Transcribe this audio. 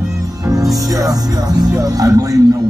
I blame no